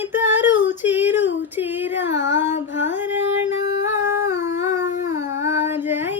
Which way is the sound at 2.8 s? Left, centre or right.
Centre.